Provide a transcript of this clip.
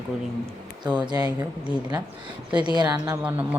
করিনি। তো যাই হোক, দিয়ে দিলাম। তো এদিকে রান্না।